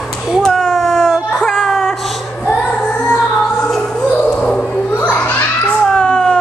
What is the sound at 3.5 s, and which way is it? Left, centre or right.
Music, centre.